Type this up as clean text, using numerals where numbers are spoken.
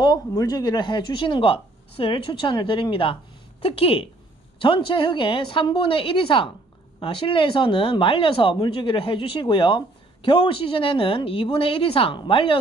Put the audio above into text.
물주기를 해주시는 것을 추천을 드립니다. 특히 전체 흙의 3분의 1 이상 실내에서는 말려서 물주기를 해주시고요. 겨울 시즌에는 2분의 1 이상 말려.